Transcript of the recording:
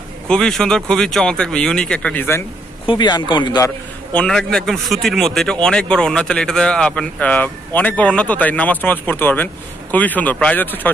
খুবই সুন্দর, খুবই চমৎকার, ইউনিক একটা ডিজাইন, খুবই আনকমন কিন্তু। আর ওড়নাটা কিন্তু একদম সুতির মধ্যে, এটা অনেক বড় ওড়না, চাইলে এটাতে আপনার অনেক বড় ওড়না তো, তাই নামাজ টামাজ পড়তে পারবেন। খুবই সুন্দর। প্রাইস হচ্ছে।